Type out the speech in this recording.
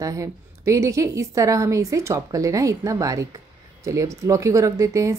है। तो ये देखिए इस तरह हमें इसे चॉप कर लेना है, इतना बारीक। चलिए अब लौकी को रख देते हैं।